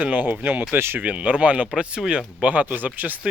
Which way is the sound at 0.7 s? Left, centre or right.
Right.